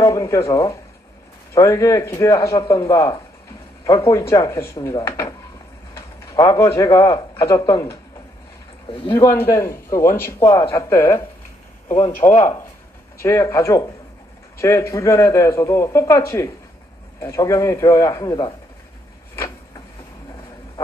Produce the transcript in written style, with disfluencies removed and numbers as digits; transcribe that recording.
여러분께서 저에게 기대하셨던 바 결코 잊지 않겠습니다. 과거 제가 가졌던 일관된 그 원칙과 잣대, 그건 저와 제 가족, 제 주변에 대해서도 똑같이 적용이 되어야 합니다.